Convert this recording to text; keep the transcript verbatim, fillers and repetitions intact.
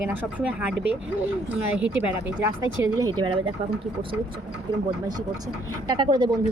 না, সবসময় হাঁটবে, হেঁটে বেড়াবে, রাস্তায় ছেড়ে দিলে হেঁটে বেড়াবে। দেখো এখন কী করছে, দেখছো কিরকম বদমাইশি করছে। টাটা করে দে বন্ধু।